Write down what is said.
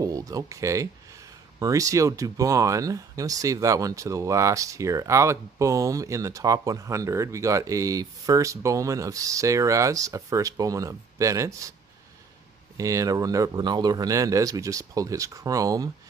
Okay. Mauricio Dubon. I'm going to save that one to the last here. Alec Bohm in the top 100. We got a first Bowman of Sayres, a first Bowman of Bennett, and a Ronaldo Hernandez. We just pulled his chrome.